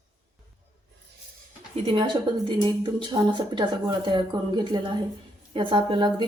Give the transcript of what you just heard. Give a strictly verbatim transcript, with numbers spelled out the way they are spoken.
इथे मी अशा पद्धतीने एकदम छान असा पिठाचा गोळा तयार करून घेतलेला आहे. याचा आपल्याला अगदी.